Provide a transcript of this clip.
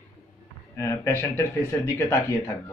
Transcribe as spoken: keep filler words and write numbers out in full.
পেশেন্টের ফেসের দিকে তাকিয়ে থাকবো।